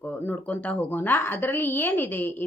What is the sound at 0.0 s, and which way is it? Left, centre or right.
Speech, left.